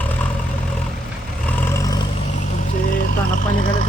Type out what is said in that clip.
आमचे तानाप्पा निघाले.